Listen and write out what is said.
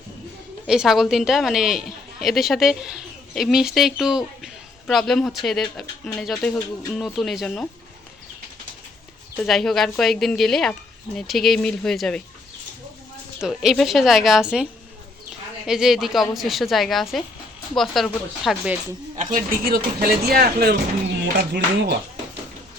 এই ছাগল তিনটা মানে এদের সাথে মিশতে একটু প্রবলেম হচ্ছে এদের, মানে যতই হোক নতুন এই জন্য। তো যাই হোক, আর কয়েকদিন গেলে মানে ঠিকই মিল হয়ে যাবে। তো এই পাশে জায়গা আছে, এই যে এদিকে অবশিষ্ট জায়গা আছে, বস্তার উপর থাকবে আর কি। একলে ডিগির অতি ফেলে দিয়া একলে মোটা ঝুড়ি দেবো।